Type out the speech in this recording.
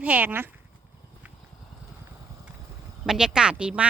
แพงนะ บรรยากาศดีมาก